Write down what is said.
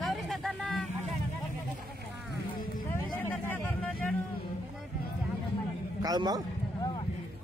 కాదమ్మా.